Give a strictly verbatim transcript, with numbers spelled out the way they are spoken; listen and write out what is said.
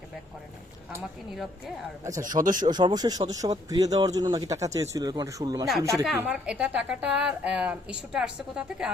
Back করে নাই, আমাকে, নীরবকে আর আচ্ছা, সদস্য সর্বশেষ সদস্যপদ ফিরিয়ে দেওয়ার জন্য নাকি টাকা চেয়েছিল, এরকম একটা শুনলাম। আসলে বিষয়টা না, টাকা কি? আমার এটা টাকাটার ইস্যুটা আসছে কোথা থেকে?